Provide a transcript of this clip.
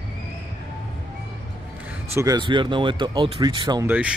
So guys, we are now at the Outreach Foundation.